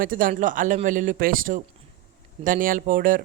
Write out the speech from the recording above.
అయితే దాంట్లో అల్లం వెల్లుల్లి పేస్టు, ధనియాల పౌడర్.